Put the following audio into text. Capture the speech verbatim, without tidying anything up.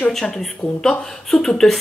Per cento di sconto su tutto il